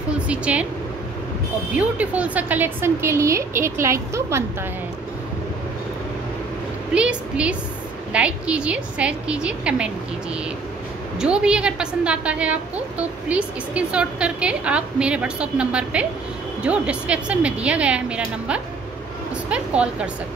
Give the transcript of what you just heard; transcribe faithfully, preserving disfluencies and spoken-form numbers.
Full सी chain और beautiful सा collection के लिए एक लाइक तो बनता है। Please please like कीजिए, शेयर कीजिए, कमेंट कीजिए। जो भी अगर पसंद आता है आपको तो प्लीज़ स्क्रीनशॉट करके आप मेरे व्हाट्सएप नंबर पे, जो डिस्क्रिप्शन में दिया गया है मेरा नंबर, उस पर कॉल कर सकते।